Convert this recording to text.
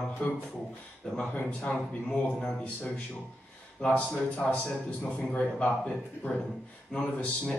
I'm hopeful that my hometown could be more than antisocial. Like Slowthai said, there's nothing great about Britain. None of us smitten.